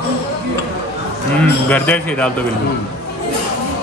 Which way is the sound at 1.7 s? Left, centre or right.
Centre.